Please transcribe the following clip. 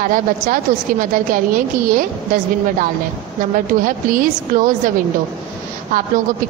रहा है बच्चा, तो उसकी मदर कह रही है कि ये डस्टबिन में डालना है। नंबर 2 है please close the window. आप लोगों को।